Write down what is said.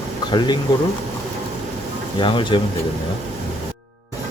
갈린 거를 양을 재면 되겠네요.